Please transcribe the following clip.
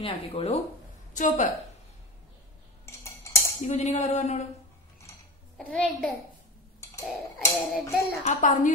ആക്കിക്കോളൂ. ചുവപ്പ്. ഈ കുഞ്ഞിനി കളർ പറഞ്ഞോളൂ. റെഡ്. റെഡ് അല്ല. ആ പറഞ്ഞു.